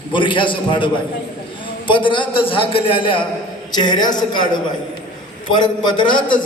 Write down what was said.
बुरख्यास फाडबाई, पदरात झाकल्याल्या चेहऱ्यास काढबाई, पदरात.